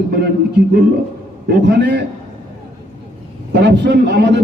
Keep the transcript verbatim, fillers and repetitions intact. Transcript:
ব্যানার্জি কি করলো ওখানে? কারাপশন আমাদের।